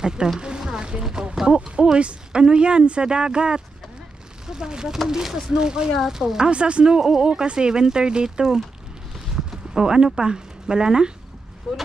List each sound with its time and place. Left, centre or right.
0.0 s speech: centre
0.4 s a sound: right
1.0 s speech: centre
2.0 s speech: right
11.7 s speech: centre